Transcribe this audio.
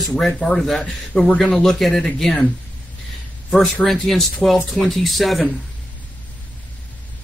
Read part of that, but we're going to look at it again. 1 Corinthians 12:27.